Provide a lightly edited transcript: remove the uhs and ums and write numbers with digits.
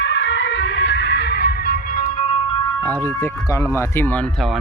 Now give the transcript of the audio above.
આ રીતે કણમાંથી મણ થવાની.